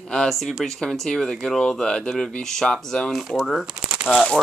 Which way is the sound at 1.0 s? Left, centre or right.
Centre.